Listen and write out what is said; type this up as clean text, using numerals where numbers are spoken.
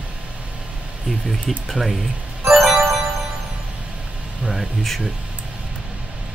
If you hit play, right, you should.